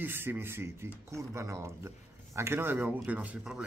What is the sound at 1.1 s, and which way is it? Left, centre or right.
Speech, right.